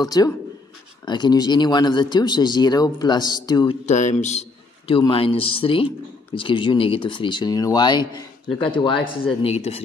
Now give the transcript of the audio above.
To, I can use any one of the two, so 0 plus 2 times 2 minus 3, which gives you negative 3. So you know why? Look at the y-axis at negative 3.